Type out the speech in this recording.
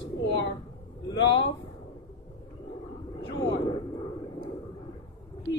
For love, joy,